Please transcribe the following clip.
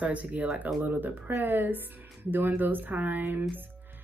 Start to get like a little depressed during those times.